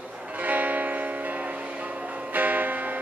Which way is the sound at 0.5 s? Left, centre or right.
Right.